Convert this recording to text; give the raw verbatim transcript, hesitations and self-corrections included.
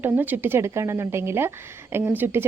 ഒന്ന് ചുറ്റിച്ചെടുക്കുകയാണെന്നുണ്ടെങ്കിൽ ഇങ്ങനെ ചുറ്റിച്ച്.